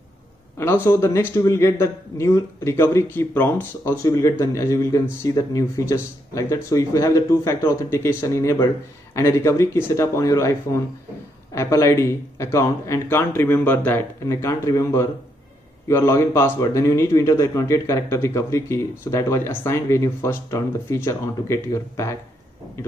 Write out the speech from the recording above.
And also the next you will get the new recovery key prompts. Also you will get the, as you will can see that new features like that. So if you have the two-factor authentication enabled and a recovery key set up on your iPhone Apple ID account and can't remember that, and I can't remember your login password, then you need to enter the 28 character recovery key so that was assigned when you first turned the feature on to get your back into.